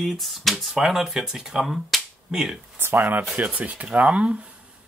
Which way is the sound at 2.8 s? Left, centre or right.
Right.